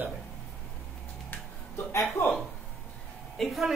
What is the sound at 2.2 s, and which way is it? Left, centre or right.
Speech, left.